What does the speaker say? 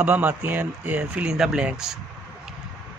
अब हम आते हैं fill in the blanks.